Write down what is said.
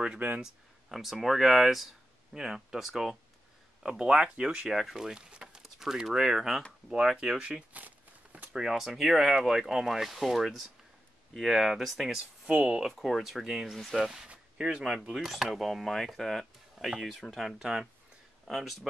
Bins. Some more guys, you know, Duskull. A black Yoshi, actually. It's pretty rare, huh? Black Yoshi. It's pretty awesome. Here I have, like, all my cords. Yeah, this thing is full of cords for games and stuff. Here's my blue snowball mic that I use from time to time. Just a